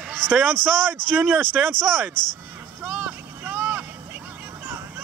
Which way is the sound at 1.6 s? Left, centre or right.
Centre.